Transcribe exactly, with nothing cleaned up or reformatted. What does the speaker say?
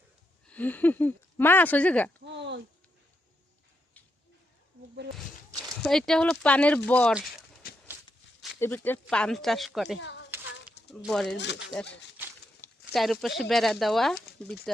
মাছ হয়েছে গা। এটা হলো পানের বর, এর ভিতর পান চাষ করে বরের ভিতর, চারিপাশে বেড়া দেওয়া ভিতর।